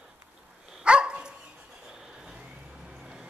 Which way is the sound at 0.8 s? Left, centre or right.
Centre.